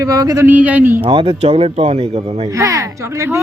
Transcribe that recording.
বাবাকে তো নিয়ে যায়নি। আমাদের চকলেট পাওয়া নেই কথা নাকি? হ্যাঁ, চকলেট।